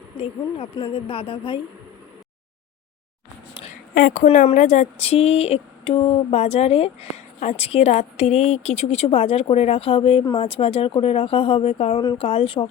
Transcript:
দেখুন আপনাদের দাদা ভাই। এখন আমরা যাচ্ছি একটু বাজারে। আজকে রাত্রিরেই কিছু কিছু বাজার করে রাখা হবে, মাছ বাজার করে রাখা হবে, কারণ কাল সকাল।